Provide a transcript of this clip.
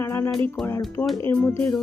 নাড়ানাড়ি করার পর এর মধ্যে।